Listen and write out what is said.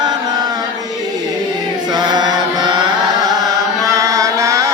Nabi salam.